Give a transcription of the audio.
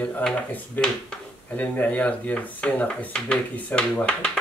A ناقص B على المعيار ديال C ناقص B كيساوي 1.